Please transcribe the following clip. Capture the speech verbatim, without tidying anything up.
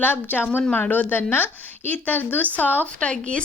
ಗುಲಾಬ್ ಜಾಮೂನ್ ಮಾಡೋದನ್ನು ಈ ಥರದ್ದು ಸಾಫ್ಟಾಗಿ.